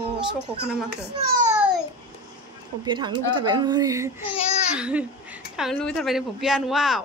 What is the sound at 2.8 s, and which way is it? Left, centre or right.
A woman's voice, centre.